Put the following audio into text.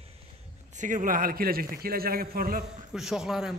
Sigir bular hali kelajakda, kelajagi porloq. Bu shoxlari ham.